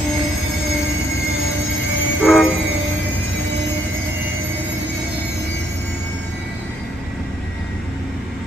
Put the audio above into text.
(no speech)